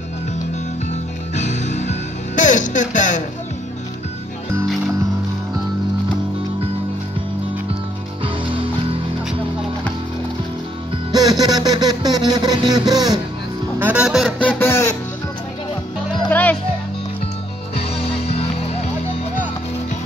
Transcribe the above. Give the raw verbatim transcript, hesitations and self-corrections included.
First down. Jersey number fifteen, libre-libre. Another two points. Tres.